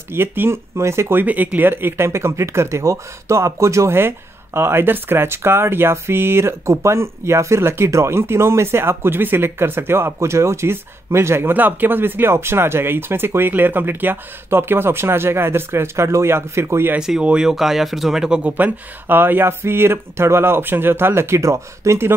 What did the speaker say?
ये तीन में से कोई भी एक लेयर एक टाइम पे कंप्लीट करते हो तो आपको जो है either scratch card या फिर कूपन या फिर लकी ड्रॉ, इन तीनों में से आप कुछ भी सिलेक्ट कर सकते हो, आपको जो है वो चीज़ मिल जाएगी। मतलब आपके पास बेसिकली ऑप्शन आ जाएगा, इसमें से कोई एक लेयर कंप्लीट किया तो आपके पास ऑप्शन आ जाएगा, either scratch card लो या फिर कोई ऐसे ओयो का या फिर जोमेटो का कूपन या फिर थर्ड वाला ऑप्शन जो था लकी ड्रॉ। तो इन तीनों।